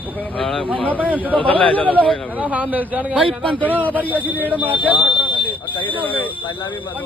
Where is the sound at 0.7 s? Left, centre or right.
Left.